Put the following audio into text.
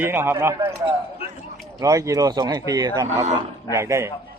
เนาะครับเนาะ100 กิโลส่งให้ฟรีท่านครับผมอยากได้